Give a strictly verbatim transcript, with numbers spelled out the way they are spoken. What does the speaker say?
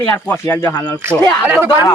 યાર પોસી આલ દે હાલ હાલ ખોલો. લે, આ તો.